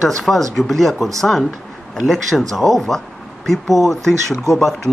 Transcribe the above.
As far as Jubilee are concerned, elections are over. People, things should go back to